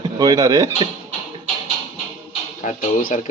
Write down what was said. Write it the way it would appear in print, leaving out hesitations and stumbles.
होय ना रे. काय तळू सारखं.